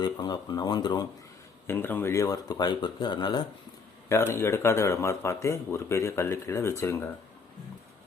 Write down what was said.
உதைப்பாங்க, அப்போ நவந்துரும், எந்திரம் வெளியே வரத்துக்கு வாய்ப்பு இருக்குது. அதனால் யாரும் எடுக்காத இடமா பார்த்து ஒரு பெரிய கல்லு கீழே வச்சுருங்க.